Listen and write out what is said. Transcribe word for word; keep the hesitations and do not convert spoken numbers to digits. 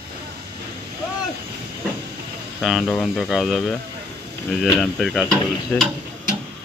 সাড়ে নটা পর্যন্ত কাজ হবে। এই যে র্যাম্পের কাজ চলছে।